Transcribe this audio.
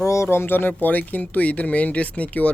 রমজানের পরে কিন্তু ঈদের মেইন ড্রেস নিয়ে কেউ আর